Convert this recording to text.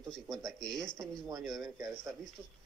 150 que este mismo año deben quedar estar listos.